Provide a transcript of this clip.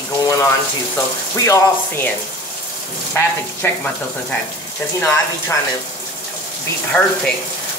Going on too. So we all sin. I have to check myself sometimes because, you know, I be trying to be perfect.